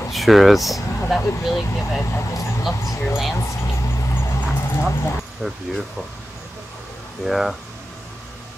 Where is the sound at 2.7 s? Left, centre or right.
Left.